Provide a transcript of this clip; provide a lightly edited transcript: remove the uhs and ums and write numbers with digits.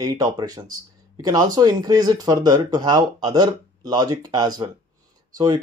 8 operations. You can also increase it further to have other logic as well. So you